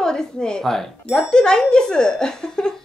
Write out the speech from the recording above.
をですね、はい。やってないんです。